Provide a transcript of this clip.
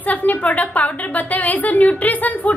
ની product powder બતાવ્યો, as a nutrition food.